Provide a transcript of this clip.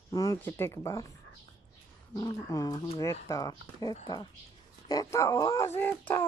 Chitik ba. Zeta, zeta. Zeta, oh, zeta.